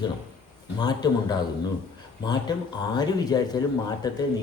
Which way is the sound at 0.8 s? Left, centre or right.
Centre.